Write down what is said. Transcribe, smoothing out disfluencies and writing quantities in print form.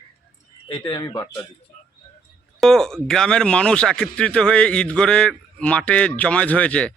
এটাই আমি বার্তা দিচ্ছি। তো গ্রামের মানুষ একত্রিত হয়ে ঈদগড়ের মাঠে জমায়েত হয়েছে।